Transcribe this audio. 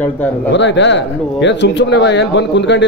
ಗೊತ್ತಾಯ್ತಾ? ಏನು ಸುಮ್ಮನೆ ಏನು ಬಂದು ಕುಂತ್ಕೊಂಡು.